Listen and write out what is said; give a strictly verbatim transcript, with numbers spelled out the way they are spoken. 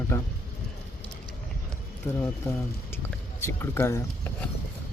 తర్వాత చిక్కుడుకాయ.